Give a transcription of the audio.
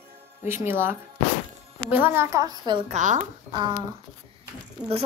Wish me luck. Byla nějaká chvilka a